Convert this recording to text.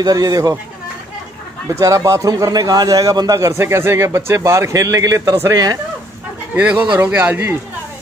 इधर ये देखो, बेचारा बाथरूम करने कहाँ जाएगा बंदा, घर से कैसे गए, बच्चे बाहर खेलने के लिए तरस रहे हैं। ये देखो घरों के हाल जी।